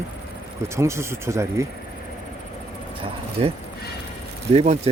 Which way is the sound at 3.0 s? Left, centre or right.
Right.